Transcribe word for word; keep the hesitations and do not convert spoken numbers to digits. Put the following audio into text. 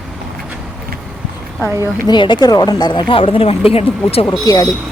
അയ്യോ, ഇതിന് ഇടയ്ക്ക് റോഡുണ്ടായിരുന്നു കേട്ടോ. അവിടെ നിന്ന് വണ്ടി കണ്ട് പൂച്ച കുറുക്കിയാടി.